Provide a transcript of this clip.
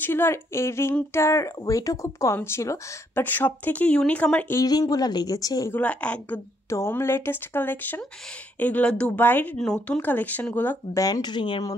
ছিল। আর এই রিংটার ওয়েটও খুব কম ছিল, বাট সব থেকে ইউনিক আমার এই রিংগুলো লেগেছে। এগুলো একদম লেটেস্ট কালেকশন, এগুলো দুবাইয়ের নতুন কালেকশনগুলো ব্যান্ড রিংয়ের মধ্যে।